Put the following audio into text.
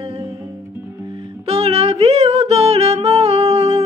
Dans la vie ou dans la mort.